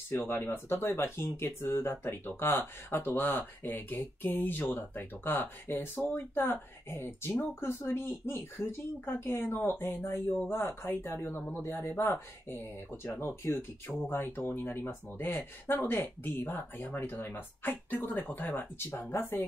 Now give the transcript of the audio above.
必要があります。例えば貧血だったりとか、あとは、月経異常だったりとか、そういった、痔の薬に婦人科系の、内容が書いてあるようなものであれば、こちらの芎帰膠艾湯になりますので、なので D は誤りとなります。はい。ということで答えは1番が正